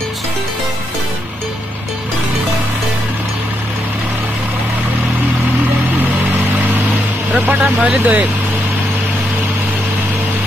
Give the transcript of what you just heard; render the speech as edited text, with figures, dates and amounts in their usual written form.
अरे बटा मैले दो एक।